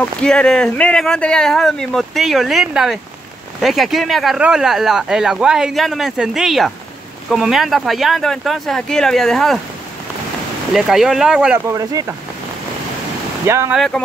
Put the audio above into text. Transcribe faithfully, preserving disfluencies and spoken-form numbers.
No quieres. Miren dónde había dejado mi motillo, linda, ve. Es que aquí me agarró la, la, el aguaje y ya no me encendía. Como me anda fallando, entonces aquí la había dejado. Le cayó el agua a la pobrecita. Ya van a ver cómo.